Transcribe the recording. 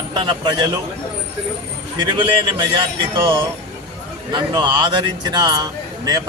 పట్టణ ప్రజలు తిరుగులేని మెజార్టీతో నన్ను ఆదరించిన.